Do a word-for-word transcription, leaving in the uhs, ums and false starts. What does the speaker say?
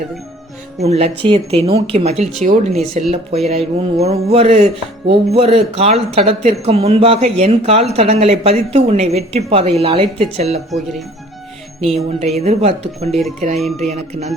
உன் லட்சியத்தை நோக்கி மகிழ்ச்சியோடு நீ செல்லப் போகிறாய். உன் ஒவ்வொரு ஒவ்வொரு கால் தடத்திற்கும் முன்பாக என் கால் தடங்களை பதித்து உன்னை வெற்றி பாதையில் அழைத்துச் செல்லப் போகிறேன். நீ ஒன்றை எதிர்பார்த்து கொண்டிருக்கிறாய் என்று எனக்கு நன்றாக.